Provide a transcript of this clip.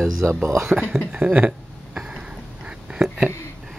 الزبا.